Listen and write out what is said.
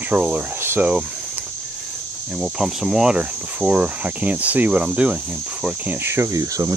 Controller. So, and we'll pump some water before I can't see what I'm doing and before I can't show you. So I'm going